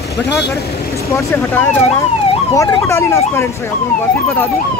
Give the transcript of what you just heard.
बैठाकर इस स्पॉट से हटाया जा रहा है। Border battalion aspirants हैं, आपको मैं फिर बता दूं।